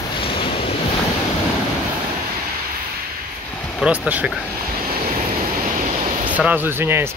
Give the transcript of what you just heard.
Просто шик. Сразу извиняюсь.